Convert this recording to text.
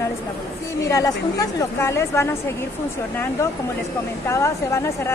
Sí, mira, las juntas locales van a seguir funcionando, como les comentaba, se van a cerrar.